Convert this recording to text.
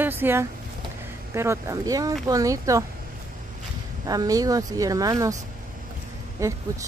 Iglesia, pero también es bonito, amigos y hermanos, escuchar.